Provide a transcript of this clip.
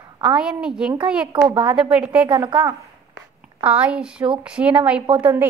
ఆయన్ని ఇంకా ఎక్కువ బాధ పెడితే గనుక ఆయుష్ క్షీణమైపోతుంది.